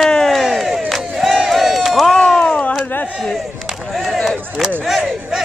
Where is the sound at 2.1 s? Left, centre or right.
Centre.